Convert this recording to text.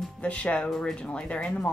the show originally. They're in the mall.